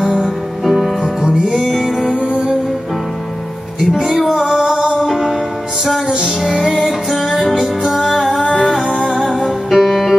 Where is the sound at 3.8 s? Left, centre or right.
Right.